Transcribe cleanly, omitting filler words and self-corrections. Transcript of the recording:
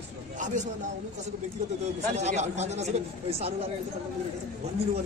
आवेशमा नआउनु, कसैको व्यक्तिगत हामी पाँचजना छौँ, सानो लागेर भनिदिनु।